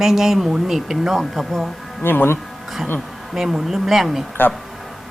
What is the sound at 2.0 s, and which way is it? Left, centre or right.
Speech, left.